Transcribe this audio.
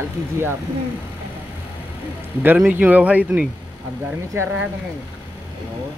कीजिए आप। गर्मी क्यों है भाई इतनी? अब गर्मी चल रहा है तो मैं।